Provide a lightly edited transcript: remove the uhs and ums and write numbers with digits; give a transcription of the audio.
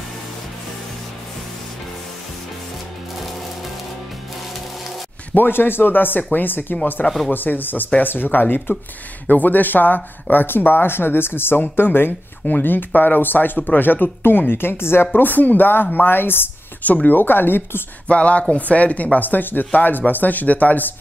Bom, gente, antes de eu dar sequência aqui, mostrar para vocês essas peças de eucalipto, eu vou deixar aqui embaixo na descrição também um link para o site do Projeto Tume. Quem quiser aprofundar mais sobre eucaliptos, vai lá, confere, tem bastante detalhes.